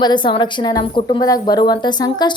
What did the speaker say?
ಸಂರಕ್ಷಣೆ, ನಮ್ಮ ಕುಟುಂಬದಾಗ ಬರುವಂಥ ಸಂಕಷ್ಟ.